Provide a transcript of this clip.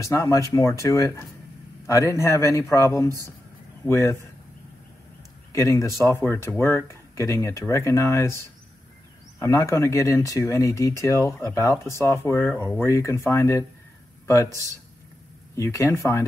There's not much more to it. I didn't have any problems with getting the software to work, getting it to recognize. I'm not going to get into any detail about the software or where you can find it, but you can find